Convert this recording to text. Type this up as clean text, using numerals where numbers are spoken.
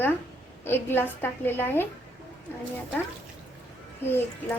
एक ग्लास टाकलेला आहे आणि आता हे एक ग्लास.